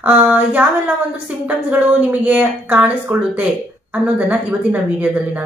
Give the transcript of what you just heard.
ಯಾವೆಲ್ಲ ಒಂದು ಸಿಂಪ್ಟಮ್ಸ್ಗಳು ನಿಮಗೆ ಕಾಣಿಸ್ಕೊಳ್ಳುತ್ತೆ ಅನ್ನೋದನ್ನ ಇವತ್ತಿನ ವಿಡಿಯೋದಲ್ಲಿ ನಾನು.